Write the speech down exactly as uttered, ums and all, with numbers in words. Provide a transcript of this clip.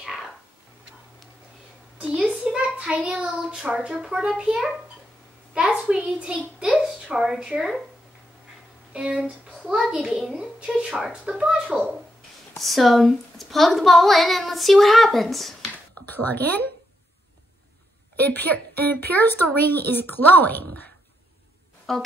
Cap. Do you see that tiny little charger port up here? That's where you take this charger and plug it in to charge the bottle. So let's plug the bottle in and let's see what happens. Plug in. It, appear, it appears the ring is glowing.